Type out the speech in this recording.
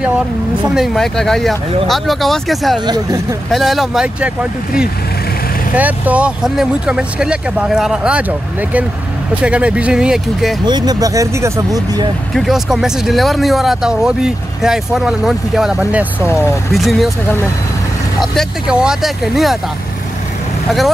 और सबने माइक लगा लिया। आप लोग का आवाज़ कैसे आ रही होगी? Hello hello, mic check 1 2 3। खैर तो हमने मोहित को मैसेज कर लिया कि बागदारा आ जाओ, लेकिन उसके घर में बिजली नहीं है क्योंकि मोहित ने बगैरती का सबूत दिया है, क्योंकि उसको मैसेज डिलीवर नहीं हो रहा था और वो भी है आईफोन वाला नॉन पीटे वाला बंदे, तो बिजली नहीं है उसके घर में। अब देखते कि वो आता है कि नहीं आता। अगर वो